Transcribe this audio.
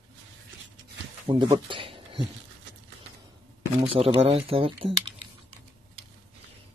Un deporte. Vamos a reparar esta parte.